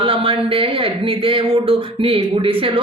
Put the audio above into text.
Monday అగ్నిదేవుడు నీ గుడిసెలో.